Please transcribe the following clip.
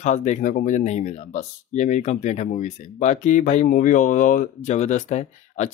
खास देखने को मुझे नहीं मिला। बस ये मेरी कंप्लेंट है मूवी से। बाकी भाई मूवी ओवरऑल ज़बरदस्त है।